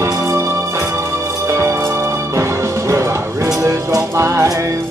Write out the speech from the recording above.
Well, I really don't mind.